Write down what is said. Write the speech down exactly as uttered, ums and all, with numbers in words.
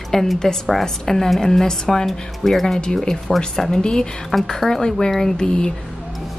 In this breast, and then in this one we are gonna do a four seventy. I'm currently wearing the